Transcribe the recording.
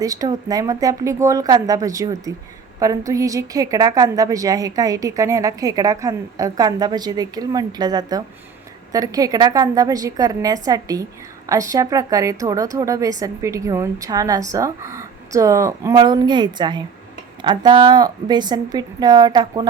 स्वादिष्ट होत नाही, मग ते आपली गोल कांदा भजी होती. परंतु ही जी खेकडा कांदा भजी आहे, काही ठिकाणी ह्याला खेकडा कांदा भजी देखील म्हटलं जातं. तर खेकडा कांदा भजी करण्यासाठी अशा प्रकारे थोडं थोडं बेसन पीठ घेऊन छान असं मळून घ्यायचं आहे. आता बेसन पीठ टाकून.